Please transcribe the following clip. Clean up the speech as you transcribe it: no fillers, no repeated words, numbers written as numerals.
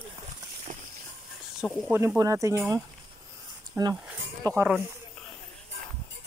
So kukunin po natin yung ano, tukaron.